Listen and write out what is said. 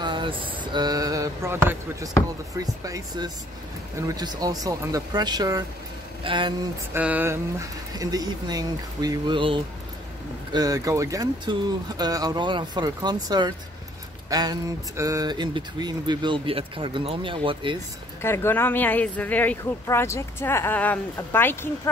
Project which is called the Free Spaces and which is also under pressure. And in the evening we will go again to Aurora for a concert, and in between we will be at Cargonomia. What is? Cargonomia is a very cool project, a biking